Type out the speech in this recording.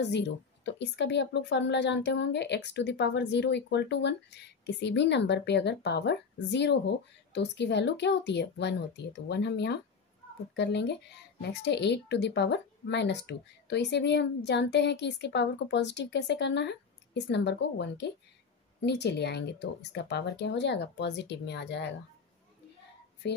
0, तो इसका भी आप लोग फार्मूला जानते होंगे, x to the power 0 equal to 1। किसी भी नंबर पे अगर पावर 0 हो तो उसकी वैल्यू क्या होती है, 1 होती है, तो 1 हम यहाँ पुट कर लेंगे। नेक्स्ट है 8 to the power -2, तो इसे भी हम जानते हैं कि इसके पावर को पॉजिटिव कैसे करना है, इस नंबर को 1 के नीचे ले आएंगे तो इसका पावर क्या हो जाएगा, पॉजिटिव में आ जाएगा। फिर।